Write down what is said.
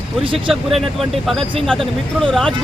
ఉరిశిక్షకు గురైనటువంటి భగత్ సింగ్ అతని మిత్రుడు రాజ్.